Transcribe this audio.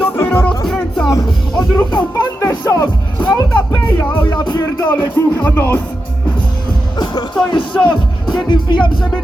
Dopiero rozkręcam. On ruchał pannę szok, a ona peja, o ja pierdolę, głucha noc. To jest szok, kiedy wbijam, żeby